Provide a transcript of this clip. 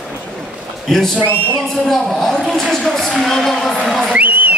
Jeszcze raz gorące brawa. Artur Dzierzgowski, Nowa Mazowiecka.